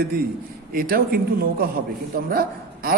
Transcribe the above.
দিই এটাও কিন্তু নৌকা হবে, কিন্তু আমরা আর।